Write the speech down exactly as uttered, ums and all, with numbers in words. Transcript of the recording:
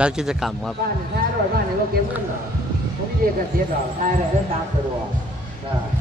จัดกิจกรรมครับ บ้านนี่ท้ายรอยบ้านนี่ว่าเก็บเงินหรอผมมีเรียกเกษียณหรอกท้ายได้ตามสะดวก